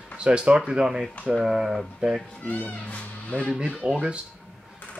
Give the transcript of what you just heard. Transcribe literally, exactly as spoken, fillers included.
So I started on it uh, back in maybe mid-August.